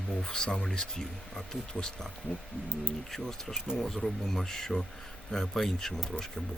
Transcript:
Був сам list view. А тут ось так. Ну, нічого страшного, зробимо, що по-іншому трошки буде.